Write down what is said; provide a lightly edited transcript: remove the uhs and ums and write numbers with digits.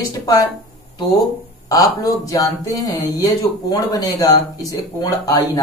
पर, तो आप लोग जानते हैं ये जो कोण बनेगा इसे कोण I।